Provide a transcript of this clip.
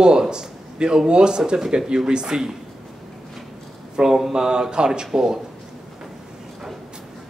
Awards, the award certificate you receive from College Board.